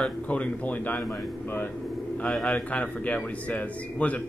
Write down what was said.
Quoting Napoleon Dynamite, but I kind of forget what he says. What is it?